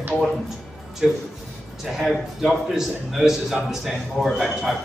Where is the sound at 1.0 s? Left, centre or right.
Centre.